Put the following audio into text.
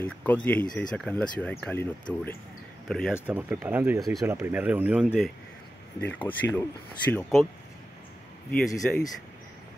El COP16 acá en la ciudad de Cali en octubre. Pero ya estamos preparando, ya se hizo la primera reunión del Xilocop 16.